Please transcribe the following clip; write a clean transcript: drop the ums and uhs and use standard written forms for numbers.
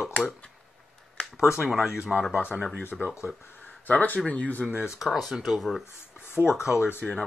Clip. Personally, when I use MyOtterbox, I never use a belt clip. So I've actually been using this. Carl sent over 4 colors here, and I've